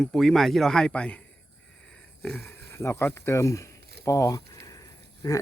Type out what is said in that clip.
ปุ๋ยใหม่ที่เราให้ไป เราก็เติมพอ นะฮะ